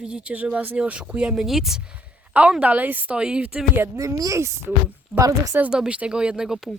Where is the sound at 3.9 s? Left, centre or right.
Right.